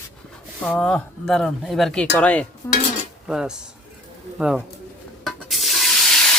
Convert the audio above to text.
ও দারুণ। এবার কি কড়াইয়ে? বাস দাও।